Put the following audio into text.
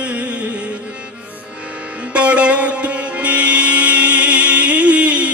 बड़ो तुम।